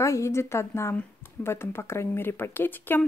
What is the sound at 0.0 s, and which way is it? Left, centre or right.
A woman's voice, left.